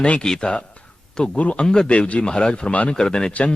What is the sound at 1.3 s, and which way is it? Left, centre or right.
Speech, left.